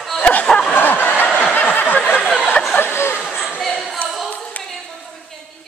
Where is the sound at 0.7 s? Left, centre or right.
Left.